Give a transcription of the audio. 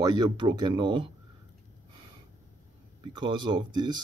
Wire broke and all because of this.